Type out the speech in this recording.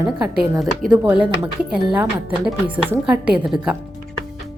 Cut ചെയ്യുന്നത്. ഇതുപോലെ നമുക്ക് എല്ലാ മത്തന്റെ പീസസും കട്ട് ചെയ്തെടുക്കാം.